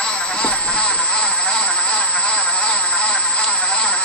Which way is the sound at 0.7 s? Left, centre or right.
Left.